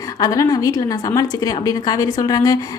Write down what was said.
அதெல்லாம் நான் வீட்டில் நான் சமாளிச்சுக்கிறேன் அப்படின்னு காவேரி சொல்கிறாங்க.